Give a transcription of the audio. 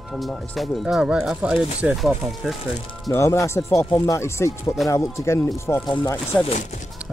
£4.97. Oh, right, I thought I heard you say £4.50. No, I mean, I said £4.96, but then I looked again and it was £4.97.